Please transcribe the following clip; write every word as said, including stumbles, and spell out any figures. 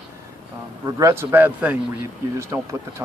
Um, regret's a bad thing where you, you just don't put the time.